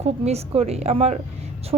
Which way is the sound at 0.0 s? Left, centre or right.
Right.